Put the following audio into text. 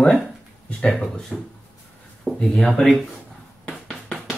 है इस टाइप का क्वेश्चन। देखिए यहाँ पर एक।